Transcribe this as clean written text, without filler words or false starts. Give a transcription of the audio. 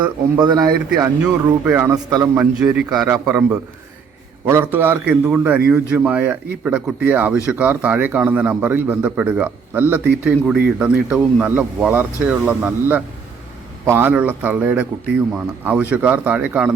9,500 രൂപയാണ്. സ്ഥലം മഞ്ചേരി കാരാപ്പറമ്പ്. വളർത്തുകാർക്ക് എന്തുകൊണ്ട് അനുയോജ്യമായ ഈ പിടക്കുട്ടിയെ ആവശ്യക്കാർ താഴെ കാണുന്ന നമ്പറിൽ ബന്ധപ്പെടുക. നല്ല തീറ്റയും കൂടി ഇടനീട്ടവും നല്ല വളർച്ചയുള്ള നല്ല പാലുള്ള തള്ളയുടെ കുട്ടിയുമാണ്. ആവശ്യക്കാർ താഴെ കാണുന്ന